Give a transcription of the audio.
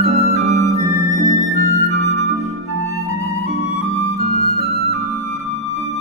(no speech)